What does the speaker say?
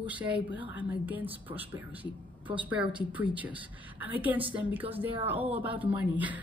Who say, well, I'm against prosperity preachers. I'm against them because they are all about money.